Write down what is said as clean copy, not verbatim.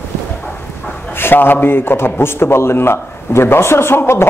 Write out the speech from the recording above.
সাহাবী এই কথা বুঝতে পারলেন না যে দশের সম্পদ।